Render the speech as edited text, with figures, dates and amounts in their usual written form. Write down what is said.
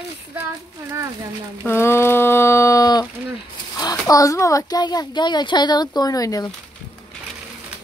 Suda atıp onu alacağım ben bunu. Oo. Ağzıma bak, gel gel gel gel, çaydanlıkla oyun oynayalım.